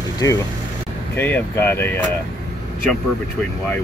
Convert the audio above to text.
We do. Okay, I've got a jumper between Y.